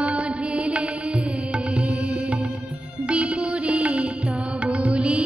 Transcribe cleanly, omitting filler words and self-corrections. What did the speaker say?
ঢেলে বিপরীত বলি।